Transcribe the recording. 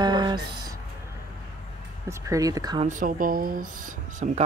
That's pretty. The console bowls, some.